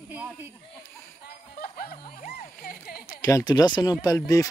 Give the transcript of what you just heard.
Ka nitondrasanao ampalibe.